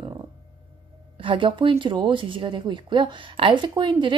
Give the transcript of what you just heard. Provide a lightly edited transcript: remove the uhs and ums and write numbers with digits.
가격 포인트로 제시가 되고 있고요. 알트코인들은